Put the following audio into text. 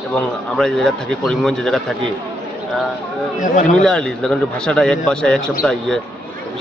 এবং আমরা যে জায়গায় থাকি, করিমগঞ্জ যে জায়গায় থাকি, সিমিলারলি দেখেন ভাষাটা এক ভাষা এক সপ্তাহ ইয়ে।